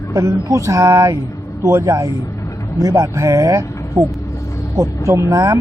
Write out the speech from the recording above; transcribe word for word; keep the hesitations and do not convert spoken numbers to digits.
เป็นผู้ชายตัวใหญ่ มีบาดแผลถูก กดจมน้ำ